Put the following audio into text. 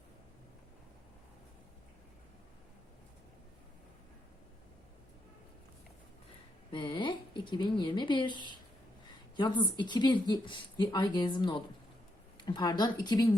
Ve 2021. Yalnız 2000, ay gezim oldu. Pardon, 2000.